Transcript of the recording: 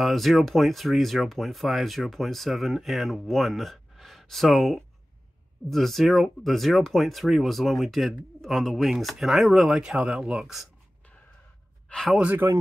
0.3, 0.5, 0.7, and 1. So the 0.3 was the one we did on the wings, and I really like how that looks. How is it going